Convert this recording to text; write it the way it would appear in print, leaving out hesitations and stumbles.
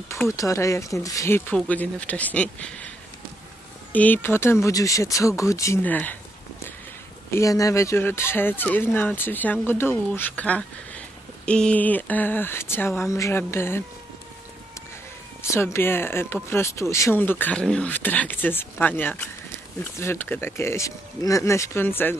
Półtorej, jak nie 2,5 godziny wcześniej. I potem budził się co godzinę. I ja nawet już o 3:00 w nocy wzięłam go do łóżka i chciałam, żeby sobie po prostu się dokarmił w trakcie spania. Więc troszeczkę takie na śpiącego.